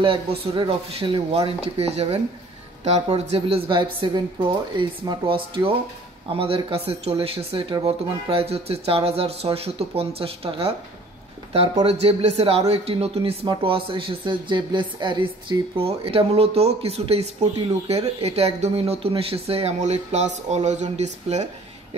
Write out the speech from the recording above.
এক বছরের officially warranty পেয়ে যাবেন। তারপর জেবলেস ভাইব 7 প্রো, এই স্মার্ট ওয়াচটিও আমাদের কাছে চলে এসেছে। এটার বর্তমান প্রাইস হচ্ছে 4650 টাকা। তারপরে জেবলেসের আরও একটি নতুন স্মার্ট ওয়াচ এসেছে, জেবলেস অ্যারিস 3 প্রো। এটা মূলত কিছুটা স্পোর্টি লুকের, এটা একদমই নতুন এসেছে, AMOLED plus always on display.